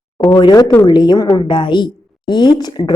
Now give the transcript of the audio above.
ഓരോ തുള്ളിയും ഉണ്ടായി. ഈച്ച്.